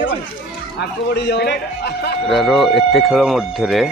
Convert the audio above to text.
ଯାତ୍ରାର ଏତେ ଖେଳ ମଧ୍ୟରେ।